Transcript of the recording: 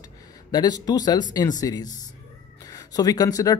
That is two cells in series. So we consider